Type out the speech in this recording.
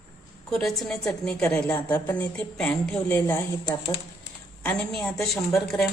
खुरचणी चटणी करायला आता आपण इथे पॅन ठेवलेला आहे तापत आणि मी आता 100 ग्रॅम.